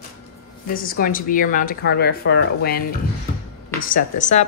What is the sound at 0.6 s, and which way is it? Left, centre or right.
Speech, left.